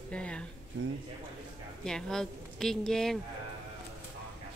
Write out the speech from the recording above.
Đây à. Ừ. Nhà thơ Kiên Giang.